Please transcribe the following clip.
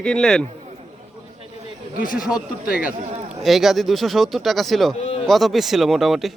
কিনলেন? 270 টাকা। এই গাদি 270 টাকা ছিল। কত পিস ছিল মোটামুটি?